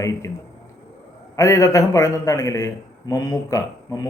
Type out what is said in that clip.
ഇരിക്കുന്നത്. അതായത് അദ്ദേഹം പറയുന്നത് എന്താണെങ്കിൽ മമ്മൂക്ക.